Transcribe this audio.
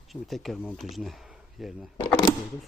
Şimdi tekrar montajını yerine koydum.